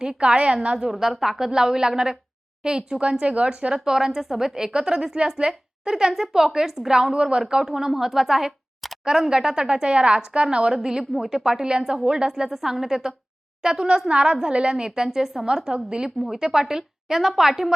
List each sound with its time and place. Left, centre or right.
0.0 s speech: centre
0.9 s a woman's voice: centre
3.8 s a woman's voice: centre
10.8 s a woman's voice: centre